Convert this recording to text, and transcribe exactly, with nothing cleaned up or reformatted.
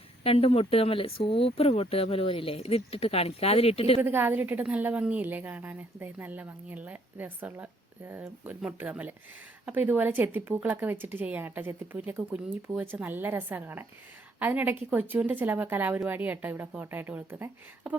രണ്ട് മൊട്ടുകമ്മൽ, സൂപ്പർ മൊട്ടുകമ്മൽ പോലില്ലേ? ഇതിട്ടിട്ട് കാണിക്കാം, കാതിലിട്ടിട്ട്. ഇപ്പോൾ ഇത് കാതിലിട്ടിട്ട് നല്ല ഭംഗിയില്ലേ കാണാൻ? ഇതേ നല്ല ഭംഗിയുള്ള രസമുള്ള ഏഹ്, ഒരു മുട്ടുകമ്മൽ. അപ്പോൾ ഇതുപോലെ ചെത്തിപ്പൂക്കളൊക്കെ വെച്ചിട്ട് ചെയ്യാം കേട്ടോ. ചെത്തിപ്പൂവിന്റെയൊക്കെ കുഞ്ഞി പൂ വെച്ച നല്ല രസമാണ് കാണാൻ. അതിനിടയ്ക്ക് കൊച്ചുവിന്റെ ചില കലാപരിപാടി കേട്ടോ ഇവിടെ ഫോട്ടോ ആയിട്ട് കൊടുക്കുന്നത്. അപ്പോൾ.